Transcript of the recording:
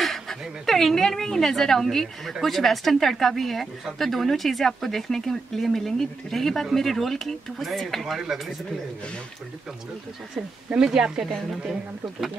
तो इंडियन में ही नजर आऊंगी, कुछ वेस्टर्न तड़का भी है, तो दोनों चीज़ें आपको देखने के लिए मिलेंगी। रही बात मेरे रोल की, तो वो सीक्रेट है। नमित जी, आप क्या कहेंगे?